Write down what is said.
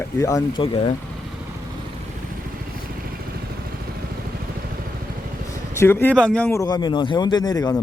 이 안쪽에 지금 이 방향으로 가면은 해운대 내려가는.